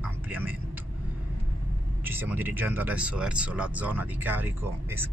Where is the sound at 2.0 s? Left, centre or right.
Centre.